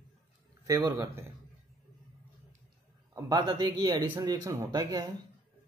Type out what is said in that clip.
Favour करते हैं। अब बात आती है कि ये एडिशन रिएक्शन होता क्या है।